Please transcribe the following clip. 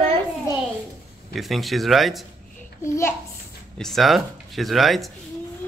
Birthday. You think she's right? Yes. Issa, she's right?